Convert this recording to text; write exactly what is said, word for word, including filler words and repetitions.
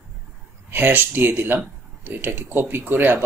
Hash দিয়ে দিলাম। তো এটাকে কপি করে আবার।